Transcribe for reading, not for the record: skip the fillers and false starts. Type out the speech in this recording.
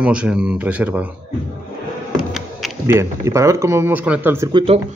En reserva. Bien, y para ver cómo hemos conectado el circuito,